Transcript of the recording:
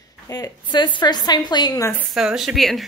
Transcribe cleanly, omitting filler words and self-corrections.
It's his first time playing this, so this should be interesting.